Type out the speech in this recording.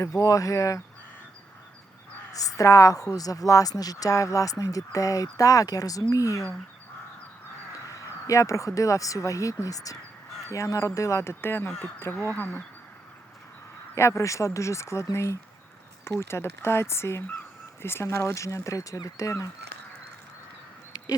Тривоги, страху за власне життя і власних дітей. Так, я розумію. Я проходила всю вагітність, я народила дитину під тривогами. Я пройшла дуже складний путь адаптації після народження третьої дитини. І